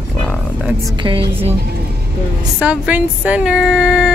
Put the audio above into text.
Wow, that's crazy. Sovereign Center.